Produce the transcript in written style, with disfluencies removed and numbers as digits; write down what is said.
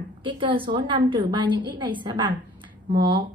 Cái cơ số 5 trừ 3 nhân x đây sẽ bằng 1.